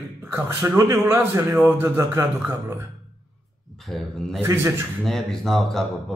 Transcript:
Kako su ljudi ulazili ovde da kradu kablove? Fizički? Ne bi znao kako.